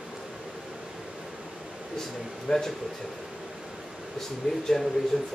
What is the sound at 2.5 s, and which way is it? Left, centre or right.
Speech, centre.